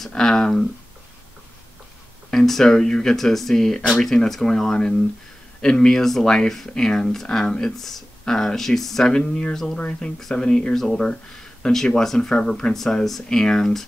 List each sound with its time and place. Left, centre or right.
0.1 s speech: centre
2.3 s speech: centre
7.4 s speech: centre
7.7 s speech: centre